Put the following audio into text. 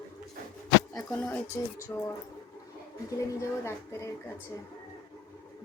এখন হয়েছে জ্বর, বিকেলে নিয়ে যাবো ডাক্তারের কাছে।